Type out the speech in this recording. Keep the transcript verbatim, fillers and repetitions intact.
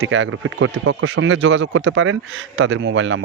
Agrofeed কর্তৃপক্ষের সঙ্গে যোগাযোগ করতে পারেন, তাদের মোবাইল নাম্বার।